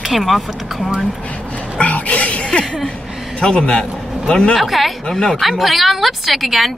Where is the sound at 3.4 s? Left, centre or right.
Left.